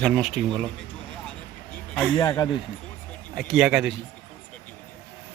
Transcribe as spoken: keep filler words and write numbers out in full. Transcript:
জন্মাষ্টমী বলো। আজকে একাদশী। আর কি একাদশী?